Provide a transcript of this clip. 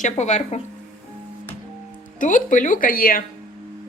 Ще поверху. Тут пилюка є.